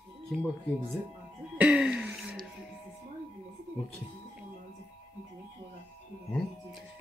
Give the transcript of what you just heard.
Kim bakıyor bize? Okey. Hı?